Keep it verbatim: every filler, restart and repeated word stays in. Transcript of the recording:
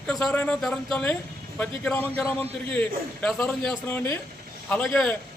ఒక్కసారైనా ధరించాలని ప్రతి గ్రామం గ్రామం తిరిగి ప్రసారం చేస్తున్నామండి. అలాగే.